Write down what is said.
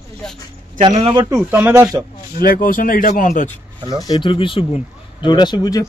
Channel number 2 ତମେ ଧରିଛ। ହେଲେ କହୁଛନ୍ତି ଏଇଟା ବନ୍ଦ ଅଛି। ହ୍ୟାଲୋ। ଏଇଥିରୁ କିଛି ଶୁଭୁନି, ଯୋଉଟା ଶୁଭୁଛି।